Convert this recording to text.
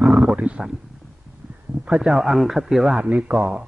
พระโพธิสัตว์ พระเจ้าอังคติราชนี้ก็